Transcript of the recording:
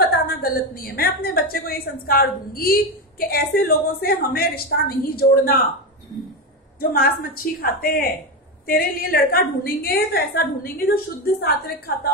बताना गलत नहीं है। मैं अपने बच्चे को ये संस्कार दूंगी कि ऐसे लोगों से हमें रिश्ता नहीं जोड़ना जो मांस मच्छी खाते हैं। तेरे लिए लड़का ढूंढेंगे तो ऐसा ढूंढेंगे जो शुद्ध सात्विक खाता।